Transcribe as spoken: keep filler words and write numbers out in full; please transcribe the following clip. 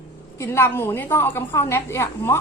กิ๋นลาบหมูนี่ต้องเอากับข้าวแนบเนี่ยเหมาะ